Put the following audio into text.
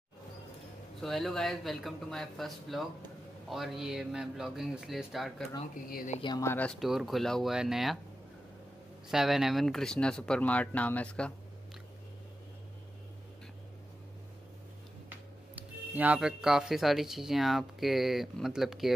So hello guys, welcome to my first vlog. और ये मैं व्लॉगिंग इसलिए स्टार्ट कर रहा हूँ क्योंकि ये देखिए हमारा स्टोर खुला हुआ है नया, 7 Heaven Krishna super mart नाम है इसका। यहाँ पे काफ़ी सारी चीज़ें आपके मतलब कि।